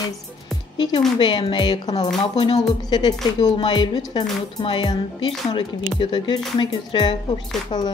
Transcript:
Videomu beğenmeyi, kanalıma abone olup bize destek olmayı lütfen unutmayın. Bir sonraki videoda görüşmek üzere. Hoşçakalın.